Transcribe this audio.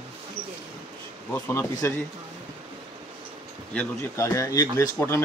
बहुत सोहना पीस है जी। ये लो जी, एक आ गया, ये ग्लेस कॉटन में।